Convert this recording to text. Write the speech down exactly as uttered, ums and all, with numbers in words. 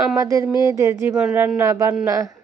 আমাদের মেয়েদের জীবন রান্না বান্না।